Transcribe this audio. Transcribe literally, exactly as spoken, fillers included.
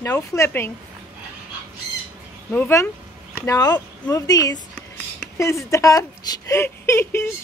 No flipping. Move them. No, move these. His Dutch. He's